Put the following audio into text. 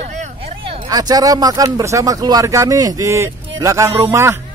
Acara makan bersama keluarga nih di belakang rumah.